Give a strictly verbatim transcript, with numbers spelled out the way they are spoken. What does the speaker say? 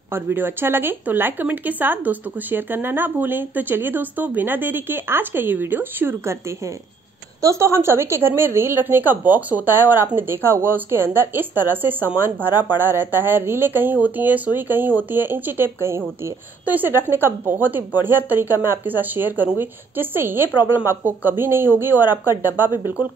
और वीडियो अच्छा लगे तो लाइक कमेंट के साथ दोस्तों को शेयर करना ना भूलें। तो चलिए दोस्तों, बिना देरी के आज का ये वीडियो शुरू करते हैं। दोस्तों, हम सभी के घर में रील रखने का बॉक्स होता है और आपने देखा होगा उसके अंदर इस तरह से सामान भरा पड़ा रहता है। रीलें कहीं होती हैं, सुई कहीं होती है, इंची टेप कहीं होती है। तो इसे रखने का बहुत ही बढ़िया तरीका मैं आपके साथ शेयर करूंगी, जिससे ये प्रॉब्लम आपको कभी नहीं होगी और आपका डब्बा भी बिल्कुल